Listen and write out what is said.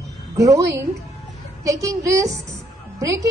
Growing, taking risks, breaking.